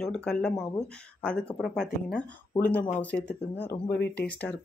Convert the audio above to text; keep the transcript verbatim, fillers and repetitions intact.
கொஞ்சோண்டு கடல மாவு, அதுக்கப்புறம் பார்த்திங்கன்னா உளுந்த மாவு சேர்த்துக்குங்க. ரொம்பவே டேஸ்ட்டாக இருக்கும்.